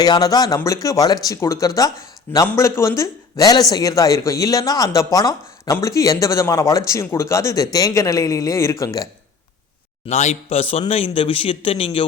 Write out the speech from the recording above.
முறையானதா நம்மளுக்கு வளர்ச்சி கொடுக்கறதா, நம்மளுக்கு வந்து வேலை செய்கிறதா இருக்கும். இல்லைன்னா அந்த பணம் நம்மளுக்கு எந்த விதமான வளர்ச்சியும் கொடுக்காது, இது தேங்க நிலையிலே இருக்குங்க. நான் இப்போ சொன்ன இந்த விஷயத்தை நீங்கள்